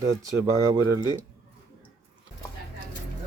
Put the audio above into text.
এটা হচ্ছে বাঘাবৈরালি।